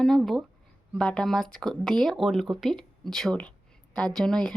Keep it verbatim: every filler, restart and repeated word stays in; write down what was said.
বানাবো বাটা মাছ দিয়ে ওলকপির ঝোল। তার জন্য এখানে।